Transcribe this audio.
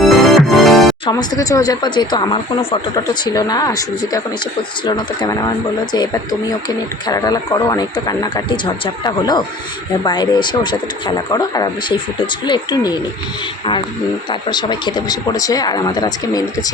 সমস্ত কিছু হয়ে যাওয়ার পর যেহেতু আমার কোনো ফটো টটো ছিল না, আর সূর্যটা এখন এসে পৌঁছেছিল না, তো ক্যামেরাম্যান বললো যে এবার তুমি ওকে নিয়ে একটু খেলা টেলা করো, অনেক তো কান্নাকাটি ঝড়ঝাপটা হলো, এবার বাইরে এসে ওর সাথে একটু খেলা করো, আর আমি সেই ফুটেজগুলো একটু নিয়ে নিই। আর তারপর সবাই খেতে বসে পড়েছে। আর আমাদের আজকে মেনুতে ছিল।